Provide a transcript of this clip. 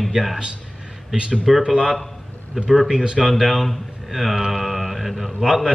Gas. I used to burp a lot. The burping has gone down, and a lot less.